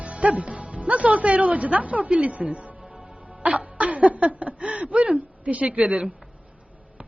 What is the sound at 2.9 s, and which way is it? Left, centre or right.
Music, centre.